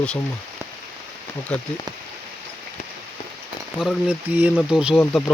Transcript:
ಸುಮ್ಮ ಹೋಕತಿ. ಹೊರಗೆ ನಿಂತು ಏನು ತೋರಿಸುವಂಥ.